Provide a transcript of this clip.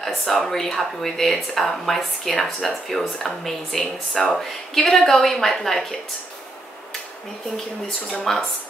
So I'm really happy with it. My skin after that feels amazing. So give it a go, you might like it. I'm thinking this was a mask.